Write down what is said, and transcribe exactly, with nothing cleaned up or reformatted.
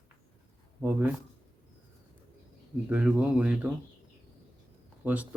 হবে দৈর্ঘ্য গুণিত প্রস্থ।